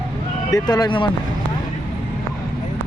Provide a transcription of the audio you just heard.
Dito lang naman.